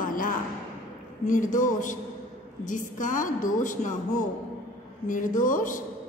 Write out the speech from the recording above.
वाला। निर्दोष, जिसका दोष न हो, निर्दोष।